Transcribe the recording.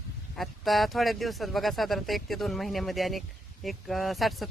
आत्ता थोड्या दिवसात बघा, साधारणतः 1 ते 2 महिन्यामध्ये आणि एक 60-70.